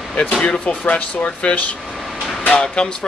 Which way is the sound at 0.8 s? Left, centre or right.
Left.